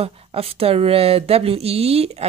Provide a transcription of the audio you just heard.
After WE.